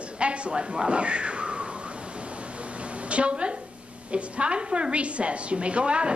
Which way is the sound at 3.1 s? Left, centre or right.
Right.